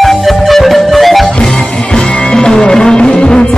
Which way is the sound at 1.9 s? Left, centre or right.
Centre.